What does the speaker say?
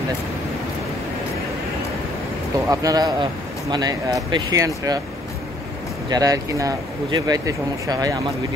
তো আপনারা মানে পেশেন্টরা যারা আর কি না খুঁজে পাইতে সমস্যা হয়, আমার ভিডিও।